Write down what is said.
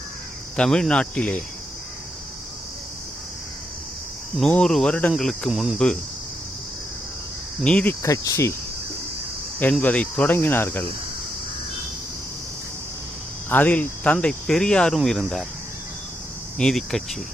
தமிழ்நாட்டிலே 100 வருடங்களுக்கு முன்பு நீதிக்கட்சி என்பதை தொடங்கினார்கள். அதில் தந்தை பெரியாரும் இருந்தார். நீதிக்கட்சி.